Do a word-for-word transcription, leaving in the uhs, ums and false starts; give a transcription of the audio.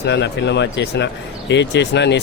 నఫిల్ నమాజ్ చేసినా, ఏది చేసినా నీ.